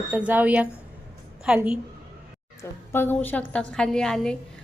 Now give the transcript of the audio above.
तर जाऊया खाली. तर बघू शकता, खाली आले.